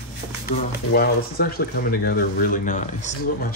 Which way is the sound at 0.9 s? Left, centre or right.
Left.